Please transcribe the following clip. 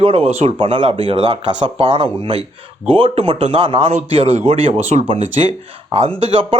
வசூல் பண்ணலை அப்படிங்கிறதா கசப்பான உண்மை. கோட்டு மட்டும்தான் 460 கோடியை வசூல் பண்ணுச்சு. அதுக்கப்புறம்.